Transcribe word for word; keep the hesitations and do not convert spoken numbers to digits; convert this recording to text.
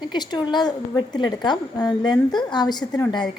നിങ്ങൾക്ക് ഇഷ്ടമുള്ള വിഡ്ത്തിലെടുക്കാം. ലെന്ത് ആവശ്യത്തിനുണ്ടായിരിക്കണം.